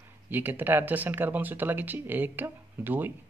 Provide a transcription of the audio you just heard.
ଇଏ କେତେଟା ଆଡ଼ଜାସେଣ୍ଟ କାର୍ବନ ସହିତ ଲାଗିଛି? 1, 2।